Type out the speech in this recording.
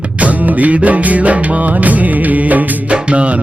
வந்திடு இளமானே நான்.